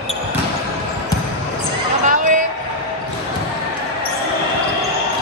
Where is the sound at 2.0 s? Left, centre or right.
Right.